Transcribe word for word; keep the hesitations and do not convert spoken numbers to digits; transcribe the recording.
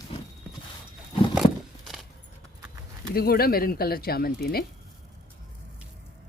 ఇది కూడా maroon colour చామంతినే.